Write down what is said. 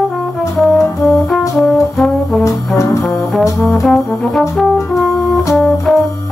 (no speech)